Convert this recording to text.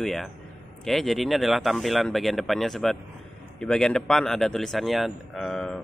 Ya. Oke, jadi ini adalah tampilan bagian depannya sobat. Di bagian depan ada tulisannya.